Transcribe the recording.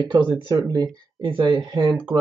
Because it certainly is a hand